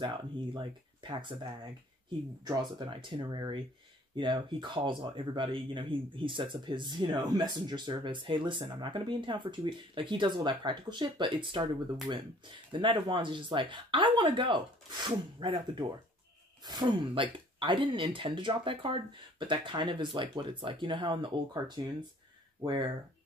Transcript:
Out and he like packs a bag. He draws up an itinerary. You know, he calls everybody, you know, he sets up his, you know, messenger service. Hey, listen, I'm not going to be in town for 2 weeks. Like, he does all that practical shit, but it started with a whim. The Knight of Wands is just like, I want to go. Right out the door. Like, I didn't intend to drop that card, but that kind of is like what it's like. You know how in the old cartoons where